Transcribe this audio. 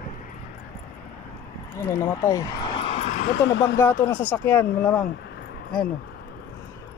Ayun, oh, namatay. Ito, nabangga to ng sasakyan, malamang. Ayun, oh.